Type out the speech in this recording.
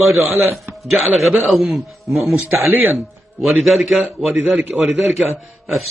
الله جعل غباءهم مستعليا، ولذلك.